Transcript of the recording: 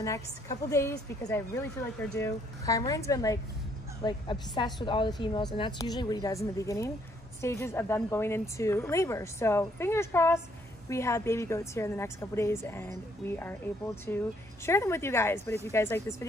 The next couple days because I really feel like they're due. Carmeron's been like obsessed with all the females, and that's usually what he does in the beginning stages of them going into labor. So fingers crossed we have baby goats here in the next couple days and we are able to share them with you guys. But if you guys like this video,